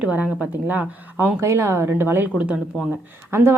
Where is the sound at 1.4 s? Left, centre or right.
Right.